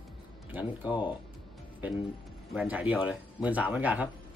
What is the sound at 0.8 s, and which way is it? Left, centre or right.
Speech, centre.